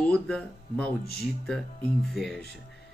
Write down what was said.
Toda maldita inveja.